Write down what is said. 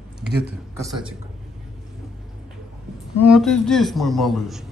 Где ты, касатик? Ну, ты здесь, мой малыш.